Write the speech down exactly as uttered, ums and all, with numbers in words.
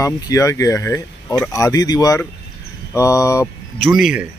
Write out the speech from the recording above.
काम किया गया है और आधी दीवार जूनी है।